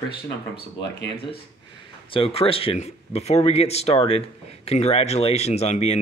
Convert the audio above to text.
Christian, I'm from Sublette, Kansas. So Christian, before we get started, congratulations on being